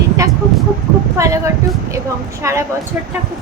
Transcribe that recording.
দিনটা খুব খুব খুব ভালো কাটুক এবং সারা বছরটা খুব।